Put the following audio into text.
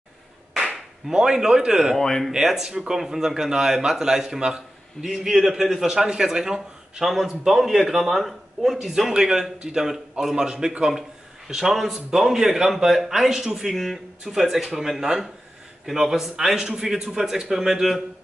Moin Leute! Moin! Herzlich willkommen auf unserem Kanal Mathe leicht gemacht. In diesem Video der Playlist Wahrscheinlichkeitsrechnung schauen wir uns ein Baumdiagramm an und die Summenregel, die damit automatisch mitkommt. Wir schauen uns Baumdiagramm bei einstufigen Zufallsexperimenten an. Genau, was sind einstufige Zufallsexperimente?